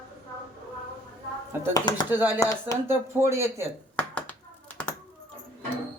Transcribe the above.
आता दिष्ट झाले असेल तर फोड येतात.